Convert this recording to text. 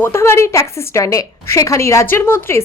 Mothabari taxi স্ট্যান্ডে। সেখানেই রাজ্যের মন্ত্রী।